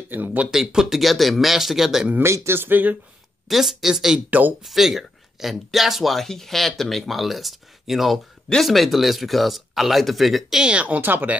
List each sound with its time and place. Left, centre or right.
0.1 s speech: right
0.5 s speech: centre
2.2 s speech: right
3.4 s speech: centre
4.3 s speech: right
4.6 s speech: centre
10.6 s speech: right
10.9 s speech: right